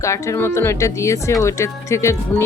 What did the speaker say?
কাঠের মতন ওইটা দিয়েছে, ওইটার থেকে ঘুনি।